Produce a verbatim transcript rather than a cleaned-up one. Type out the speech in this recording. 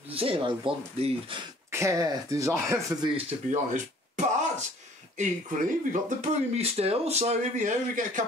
Zero want, need, care, desire for these, to be honest. But equally, we got the Broomy still, so if you know, we get a couple.